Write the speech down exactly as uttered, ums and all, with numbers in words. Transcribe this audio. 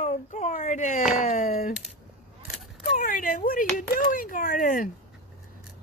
Oh, Gordon. Gordon, what are you doing, Gordon?